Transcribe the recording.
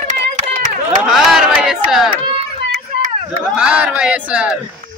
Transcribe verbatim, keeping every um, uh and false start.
Johar YSR, Johar YSR.